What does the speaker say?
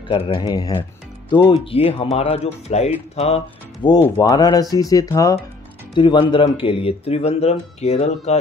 कर रहे हैं। तो ये हमारा जो फ्लाइट था वो वाराणसी से था त्रिवेंद्रम के लिए। त्रिवेंद्रम केरल का